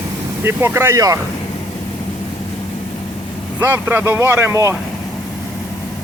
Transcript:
І по краях. Завтра доваримо.